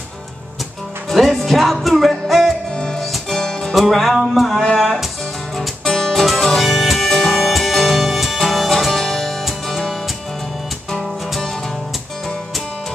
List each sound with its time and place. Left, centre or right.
1.1 s music: centre
2.7 s music: centre
3.0 s music: centre
3.7 s music: centre
4.7 s speech: centre
5.6 s music: centre